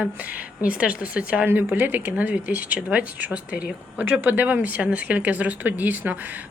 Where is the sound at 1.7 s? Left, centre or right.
Right.